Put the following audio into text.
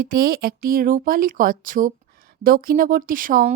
একটি রূপালী কচ্ছপ দক্ষিণাবর্তী।